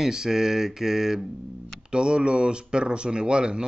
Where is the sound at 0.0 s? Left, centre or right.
Centre.